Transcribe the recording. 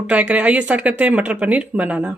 Try करें। आइए start करते हैं मटर पनीर बनाना।